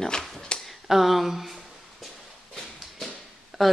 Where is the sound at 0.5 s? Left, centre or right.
Left.